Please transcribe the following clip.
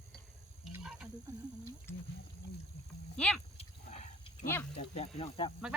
เยี่ยม เยี่ยม แซ่บๆ พี่น้อง แซ่บ บัก